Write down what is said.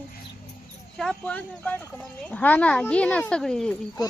Shampoo अजून काढू का मम्मी? हा ना, घे ना सगळी हे करून.